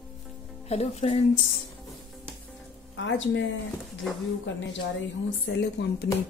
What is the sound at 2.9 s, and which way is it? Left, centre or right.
Speech, left.